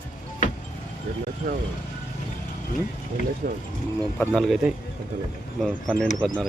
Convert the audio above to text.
14 అయితే, 12, 14.